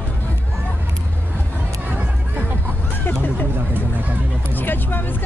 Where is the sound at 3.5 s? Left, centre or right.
Right.